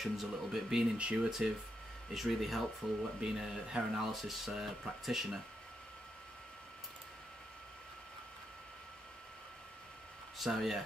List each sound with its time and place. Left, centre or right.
0.0 s speech: centre
0.9 s speech: right
2.1 s speech: centre
3.2 s speech: centre
4.0 s speech: centre
10.3 s speech: centre